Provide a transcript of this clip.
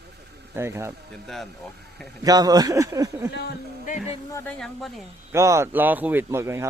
ใช่ครับ เย็นด้านออก ครับผม แล้วได้นวดได้หยังบ่เนี่ย ก็รอโควิดหมดก่อนครับ